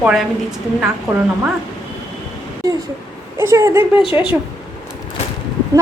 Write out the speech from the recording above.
পরে আমি দিচ্ছি, তুমি না করো না মা। এসো এসো, দেখবে, এসো এসো।